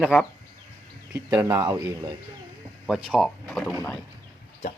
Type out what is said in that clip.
นะครับ พิจารณาเอาเองเลย ว่าชอบประตูไหน จัด